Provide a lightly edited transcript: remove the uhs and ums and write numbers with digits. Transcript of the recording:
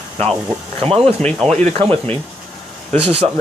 Now, come on with me. I want you to come with me. This is something.